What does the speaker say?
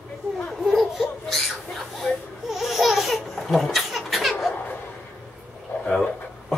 Hello.